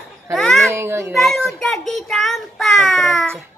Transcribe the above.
Hari ini gue lagi udah di tampak.